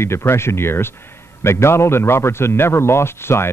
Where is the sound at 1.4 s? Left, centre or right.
Left.